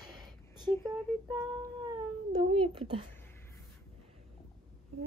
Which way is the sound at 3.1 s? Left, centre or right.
Centre.